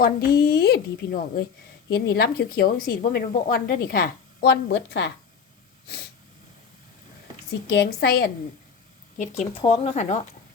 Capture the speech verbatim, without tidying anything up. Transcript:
อ่อนดีดีพี่น้องเอ้ยเห็นนี่ลำเขียวๆจังซี่บ่แม่นว่าบ่อ่อนเด้อนี่ค่ะอ่อนเบิดค่ะ สิแกงใส่อัน เห็ดเข็มทองเนาะค่ะเนาะ